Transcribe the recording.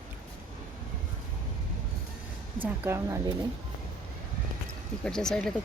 झाकळून आलेले. तिकडच्या साईडला तर.